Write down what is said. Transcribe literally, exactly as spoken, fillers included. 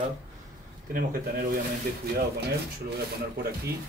Tenemos que tener obviamente cuidado con él. Yo lo voy a poner por aquí.